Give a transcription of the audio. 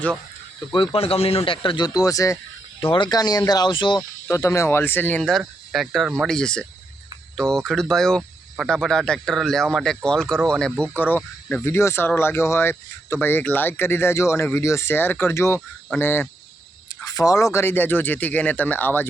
જો તો કોઈ પણ કંપનીનું ટ્રેક્ટર જોતું હશે, ધોળકાની અંદર આવશો તો તમને હોલસેલની અંદર ટ્રેક્ટર મળી જશે. તો ખેડૂત ભાઈઓ, ફટાફટ આ ટ્રેક્ટર લેવા માટે કોલ કરો અને બુક કરો. અને વિડીયો સારો લાગ્યો હોય તો ભાઈ, એક લાઇક કરી દેજો અને વિડીયો શેર કરજો અને ફોલો કરી દેજો, જેથી કરીને તમે આવા જ.